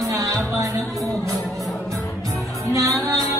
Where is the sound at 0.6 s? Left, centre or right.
Right.